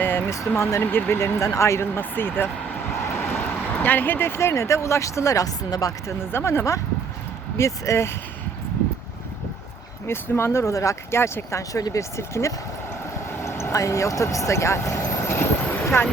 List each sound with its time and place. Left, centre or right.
0.0 s a sound: left
0.8 s speech: left
1.5 s speech: left
2.0 s speech: left
2.9 s vehicle: left
3.7 s speech: left
6.3 s speech: left
10.1 s speech: left
11.1 s speech: left
11.7 s speech: left
12.1 s speech: left
13.3 s vehicle: left
13.7 s speech: left